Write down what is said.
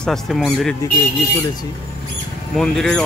আস্তে আস্তে মন্দিরের দিকে এগিয়ে চলেছি। মন্দিরের।